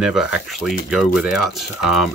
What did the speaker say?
Never actually go without.